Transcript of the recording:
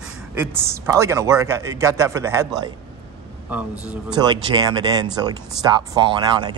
It's probably gonna work. I got that for the headlight. Oh, this isn't for to like jam it in so it can stop falling out. I can